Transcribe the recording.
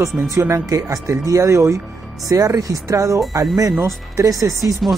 Mencionan que hasta el día de hoy se ha registrado al menos 13 sismos.